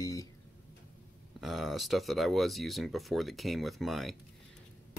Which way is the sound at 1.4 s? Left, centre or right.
Centre.